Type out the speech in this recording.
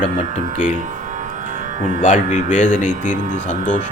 மட்டும் கேள். உன் வாழ்வில் வேதனை தீர்ந்து சந்தோஷம்.